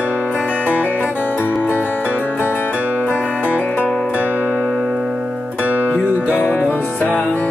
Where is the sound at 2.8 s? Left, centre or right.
Right.